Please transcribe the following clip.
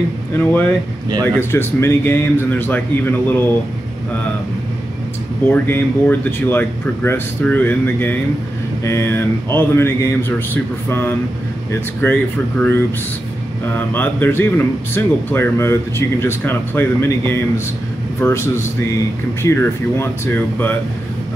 In a way. Yeah. Like it's just mini games, and there's like even a little board game board that you like progress through in the game, and all the mini games are super fun. It's great for groups. There's even a single player mode that you can just kind of play the mini games versus the computer if you want to, but